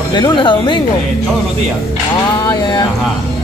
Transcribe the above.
¿De lunes a domingo? Todos los días. Ah, ya, ya. Ajá.